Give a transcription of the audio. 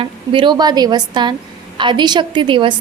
बिरोबा देवस्थान, आदिशक्ती देवस्थान.